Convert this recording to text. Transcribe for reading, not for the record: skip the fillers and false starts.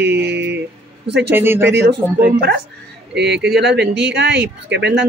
Pues hecho pedido sus compras. Que Dios las bendiga y pues, que vendan.